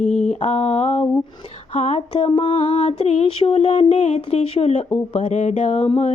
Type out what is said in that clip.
આવું. હાથમાં ત્રિશૂલ ને ત્રિશૂલ ઉપર ડમરું.